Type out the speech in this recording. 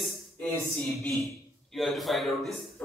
ACB. You have to find out this.